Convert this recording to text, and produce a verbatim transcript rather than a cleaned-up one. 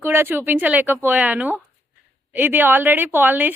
కూడా చూపించలేకపోయాను. ఇది already pollination.